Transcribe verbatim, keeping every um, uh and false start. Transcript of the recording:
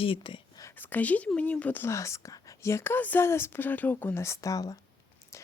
Діти, скажіть мені, будь ласка, яка зараз пора року настала?